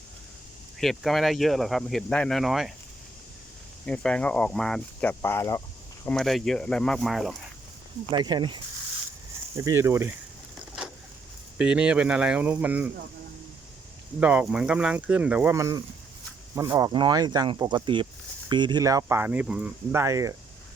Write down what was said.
เห็ดก็ไม่ได้เยอะหรอกครับ เห็ดได้น้อยๆนี่แฟนก็ออกมาจากป่าแล้ว ก็ไม่ได้เยอะอะไรมากมายหรอก ได้แค่นี้ให้พี่ดูดิ ปีนี้เป็นอะไรก็ไม่รู้มัน ดอกเหมือนกำลังขึ้น แต่ว่ามันออกน้อยจังปกติปีที่แล้วป่านี้ผมได้